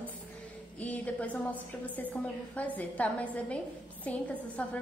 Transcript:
E depois eu mostro pra vocês como eu vou fazer, tá? Mas é bem simples, é só